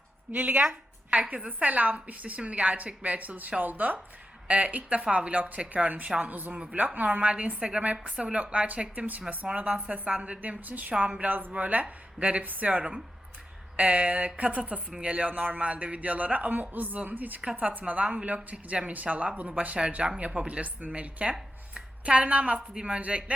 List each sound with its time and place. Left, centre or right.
0.3 s a woman's voice: right
1.5 s a man's voice: right
6.7 s speech: right
11.3 s a man's voice: right
13.8 s a man's voice: right